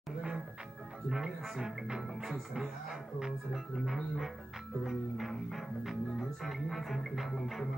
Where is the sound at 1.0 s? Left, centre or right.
Centre.